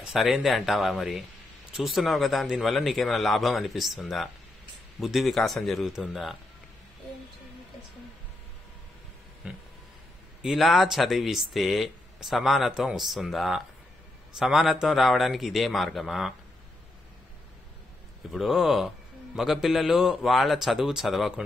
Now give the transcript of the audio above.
సరైందే అంటావా? మరి చూస్తున్నావు కదా, దీనివల్ల నీకేమైనా లాభం అనిపిస్తుందా? బుద్ధి వికాసం జరుగుతుందా? ఏం చేయలేదు. ఇలా చదివిస్తే సమానత్వం వస్తుందా? సమానత్వం రావడానికి ఇదే మార్గమా? ఇప్పుడు మగపిల్లలు వాళ్ళ చదువు చదవకుండా.